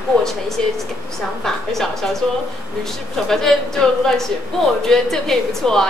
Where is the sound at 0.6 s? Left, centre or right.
Centre.